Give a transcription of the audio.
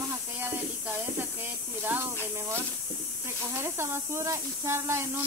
Aquella delicadeza, aquel cuidado de mejor recoger esta basura y echarla en un